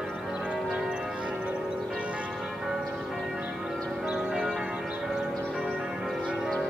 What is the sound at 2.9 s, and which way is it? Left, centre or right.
Church bell, centre.